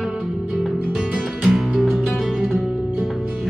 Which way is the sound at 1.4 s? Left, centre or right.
Centre.